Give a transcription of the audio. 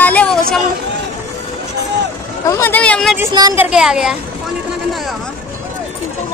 वो उसका हम मतलब यमुना जी स्नान करके आ गया। पानी इतना गंदा है।